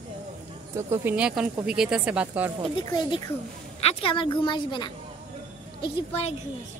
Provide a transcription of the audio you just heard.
তো কফি নিয়ে এখন কফি খাইতেছে ভাত খাওয়ার পর। দেখো এই দেখো, আজকে আমার ঘুম আসবে না, একটু পরে ঘুম আসবে।